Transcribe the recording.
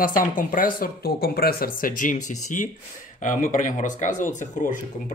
На сам компресор, то компресор це GMCC. Ми про нього розказували, це хороший компресор.